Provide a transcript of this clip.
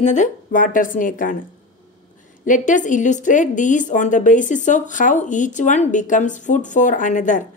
Water സ്നേക്കാണ്. Let us illustrate these on the basis of how each one becomes food for another.